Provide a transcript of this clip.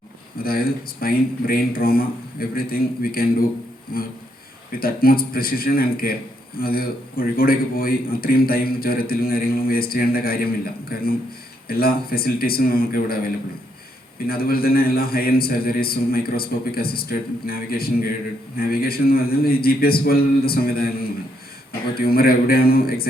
അതായത് spine, brain trauma, everything we can do with utmost precision and care. അത് കോഴിക്കോടേക്ക് പോയി അത്രയും ടൈം ചുരത്തിലും കാര്യങ്ങളും വേസ്റ്റ് ചെയ്യേണ്ട കാര്യമില്ല. കാരണം എല്ലാ ഫെസിലിറ്റീസും നമുക്ക് ഇവിടെ അവൈലബിൾ ആണ്. പിന്നെ അതുപോലെ തന്നെ എല്ലാ high end സർജറീസും microscopic assisted navigation guided navigation എന്ന് പറഞ്ഞാൽ ഈ GPS പോലുള്ള സംവിധാനങ്ങളാണ്. അപ്പോൾ ട്യൂമർ എവിടെയാണോ.